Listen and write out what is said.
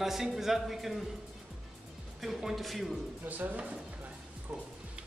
I think with that we can pinpoint a few of them. No 7? Right, cool.